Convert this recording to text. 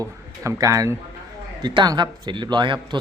ทำการ ติดตั้งครับเสร็จเรียบร้อยครับทด